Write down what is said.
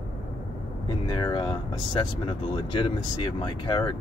In their assessment of the legitimacy of my character.